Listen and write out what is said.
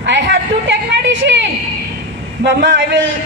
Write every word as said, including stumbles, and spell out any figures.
I have to take medicine. Mama, I will.